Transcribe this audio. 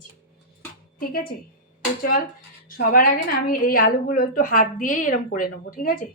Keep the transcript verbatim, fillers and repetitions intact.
ঠিক আছে? তো চল, সবার আগে না আমি এই আলুগুলো একটু হাত দিয়েই এরম করে নেবো, ঠিক আছে?